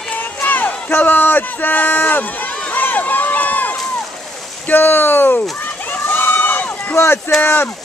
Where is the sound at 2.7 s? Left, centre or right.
Left.